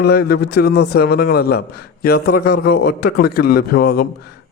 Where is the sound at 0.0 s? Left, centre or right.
Left.